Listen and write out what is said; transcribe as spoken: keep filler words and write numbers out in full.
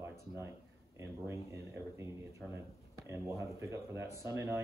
By tonight and bring in everything you need to turn in. And we'll have the pickup for that Sunday night.